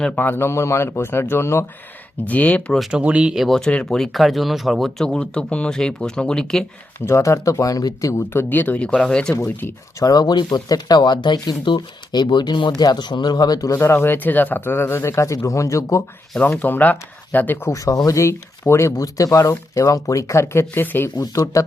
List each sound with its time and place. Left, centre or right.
0.2 s speech: left
2.2 s speech: left
2.9 s speech: centre
3.3 s speech: centre
3.6 s speech: centre
3.9 s speech: centre
7.0 s speech: left
8.3 s speech: left; by 9.3 s centre
10.0 s speech: left
13.7 s speech: left
16.4 s speech: left
17.7 s speech: left
18.2 s speech: left
21.2 s speech: left